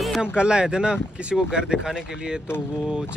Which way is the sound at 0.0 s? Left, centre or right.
Centre.